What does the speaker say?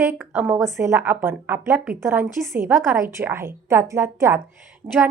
एक अमावस्येला आपण आपल्या पितरांची सेवा करायची आहे. त्यातल्या त्यात ज्या